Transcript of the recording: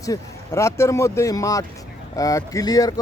রাতের মধ্যেই মাঠ ক্লিয়ার।